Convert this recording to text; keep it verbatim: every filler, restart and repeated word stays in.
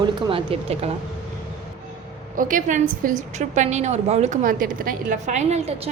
பவுலுக்கு மாற்றி எடுத்துக்கலாம். Okay friends, filter பண்ணி நான் ஒரு பவுலுக்கு மாற்றி எடுத்துட்டேன். இதில் ஃபைனல் டச்சாக.